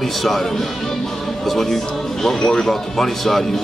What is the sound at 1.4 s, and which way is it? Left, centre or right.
Speech, centre.